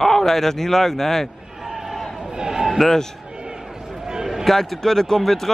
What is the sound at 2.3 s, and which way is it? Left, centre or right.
Speech, right.